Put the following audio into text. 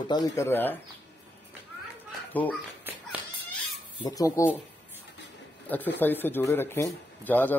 छोटा भी कर रहा है। तो बच्चों को एक्सरसाइज से जोड़े रखें, ज़्यादा।